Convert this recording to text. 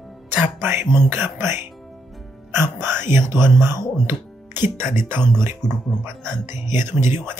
Capai, menggapai apa yang Tuhan mau untuk kita di tahun 2024 nanti, yaitu menjadi umat.